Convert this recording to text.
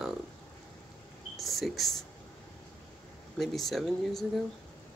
6, maybe 7 years ago.